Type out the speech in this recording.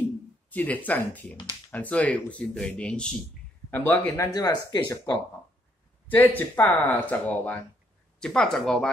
这个暂停，啊，所以有时就会连续。啊，无要紧，咱这摆继续讲吼。这115万，115万。